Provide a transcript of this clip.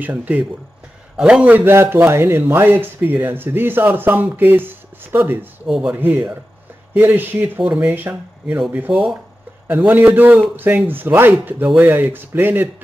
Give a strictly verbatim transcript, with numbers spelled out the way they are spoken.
Table. Along with that line, in my experience, these are some case studies over here. Here is sheet formation, you know, before. And when you do things right, the way I explain it.